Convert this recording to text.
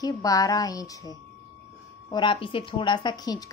12 inch है और आप इसे थोड़ा सा खींच।